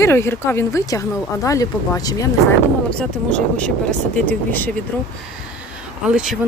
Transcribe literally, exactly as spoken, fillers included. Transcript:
Огірка він витягнув, а далі побачимо. Я не знаю, я думала взяти, може, його ще пересадити в більше відро. Але чи воно